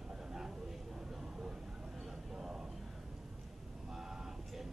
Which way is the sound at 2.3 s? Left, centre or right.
Centre.